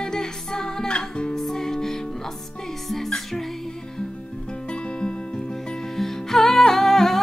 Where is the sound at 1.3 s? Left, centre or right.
Centre.